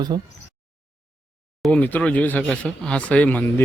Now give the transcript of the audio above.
છો. તો મિત્રો, જોઈ શકો છો, આ છે મંદિર.